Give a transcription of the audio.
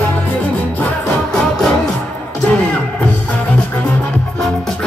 Got the feeling and try some of this jam.